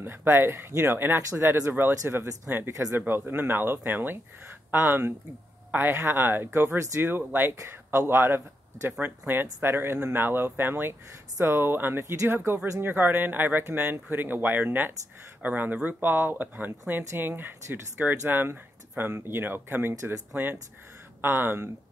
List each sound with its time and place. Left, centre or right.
0.0 s speech: right
12.0 s speech: right
12.8 s speech: right
16.1 s speech: right